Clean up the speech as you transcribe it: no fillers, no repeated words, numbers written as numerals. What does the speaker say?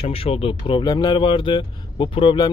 Yaşamış olduğu problemler vardı. Bu problem